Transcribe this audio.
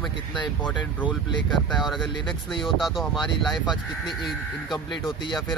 में कितना important role play करता है और अगर लिनक्स नहीं होता तो हमारी लाइफ आज कितनी इनकम्प्लीट होती या फिर।